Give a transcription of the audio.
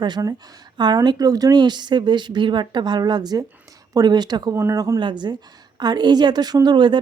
আর অনেক লোকজনই এসছে, বেশ ভিড়ভাট্টা ভালো লাগছে, পরিবেশটা খুব অন্যরকম লাগছে। আর এই যে এত সুন্দর ওয়েদার।